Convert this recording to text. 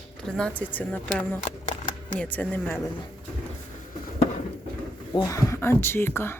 13 це, напевно. Ні, це не мелено. О, аджика.